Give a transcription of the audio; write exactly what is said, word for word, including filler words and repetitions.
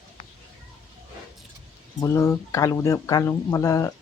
बोललो काल उद्या काल मला.